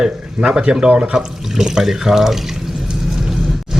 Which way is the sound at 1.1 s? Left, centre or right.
Centre.